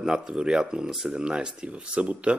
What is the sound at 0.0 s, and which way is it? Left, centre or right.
Speech, centre.